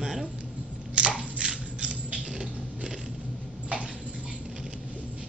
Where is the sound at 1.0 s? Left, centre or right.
Right.